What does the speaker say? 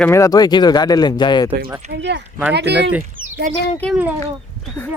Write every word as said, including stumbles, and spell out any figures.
મેં તો તોય કીધું ગાડી લઈને જાય તો માનતી નથી. ગાડી કેમ ના?